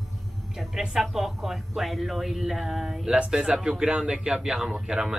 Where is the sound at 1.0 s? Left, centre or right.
Centre.